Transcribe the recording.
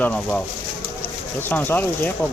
ભાવ. લસણ સારું છે.